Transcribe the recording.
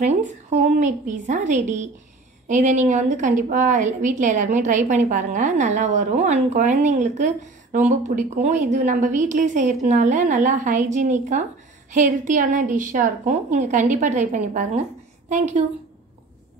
Friends, homemade pizza ready. இதை நீங்கள் வந்து கண்டிப்பாக வீட்டில் எல்லாருமே ட்ரை பண்ணி பாருங்கள், நல்லா வரும். அண்ட் குழந்தைங்களுக்கு ரொம்ப பிடிக்கும். இது நம்ம வீட்டிலே செய்கிறதுனால நல்லா ஹைஜீனிக்காக ஹெல்த்தியான டிஷ்ஷாக இருக்கும். நீங்கள் கண்டிப்பாக ட்ரை பண்ணி பாருங்கள். Thank you.